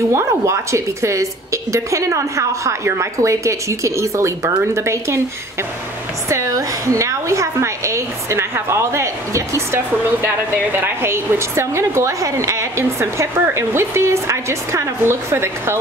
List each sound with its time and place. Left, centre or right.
0.1 s a woman's voice: right
6.2 s a woman's voice: right
10.2 s a woman's voice: right